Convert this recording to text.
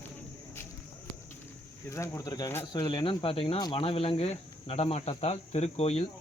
இதுதான் கொடுத்துருக்காங்க. ஸோ இதில் என்னென்னு பார்த்தீங்கன்னா, வனவிலங்கு நடமாட்டத்தால் திருக்கோயில்.